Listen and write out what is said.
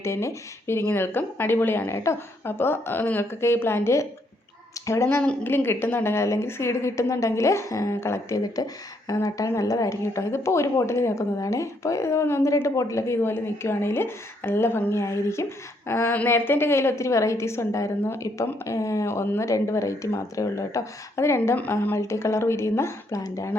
തന്നെ വിരിഞ്ഞ് നിൽക്കും. അടിപൊളിയാണ് കേട്ടോ. അപ്പോൾ നിങ്ങൾക്കൊക്കെ ഈ പ്ലാന്റ് എവിടെ നിന്നെങ്കിലും കിട്ടുന്നുണ്ടെങ്കിൽ അല്ലെങ്കിൽ സീഡ് കിട്ടുന്നുണ്ടെങ്കിൽ കളക്ട് ചെയ്തിട്ട് നട്ടാൽ നല്ലതായിരിക്കും കേട്ടോ. ഇതിപ്പോൾ ഒരു പോട്ടിൽ നിൽക്കുന്നതാണ്. അപ്പോൾ ഇത് ഒന്ന് രണ്ട് പോട്ടിലൊക്കെ ഇതുപോലെ നിൽക്കുകയാണെങ്കിൽ നല്ല ഭംഗിയായിരിക്കും. നേരത്തെ എന്റെ കയ്യിൽ ഒത്തിരി വെറൈറ്റീസ് ഉണ്ടായിരുന്നു. ഇപ്പം ഒന്ന് രണ്ട് വെറൈറ്റി മാത്രമേ ഉള്ളൂ കേട്ടോ. അത് രണ്ടും മൾട്ടി കളർ വിരിയുന്ന പ്ലാന്റാണ്.